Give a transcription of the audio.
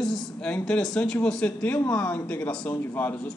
É interessante você ter uma integração de vários.